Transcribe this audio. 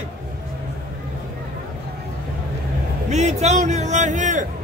Me and Tony are right here.